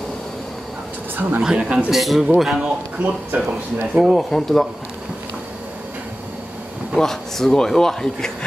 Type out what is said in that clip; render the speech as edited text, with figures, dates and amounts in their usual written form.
ちょっとサウナみたいな感じで、すごい。曇っちゃうかもしれないですけど。おお、本当だ。うわ、すごい。うわ、